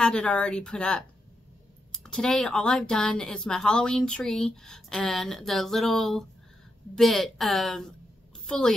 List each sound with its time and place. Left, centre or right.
0.0 s speech: centre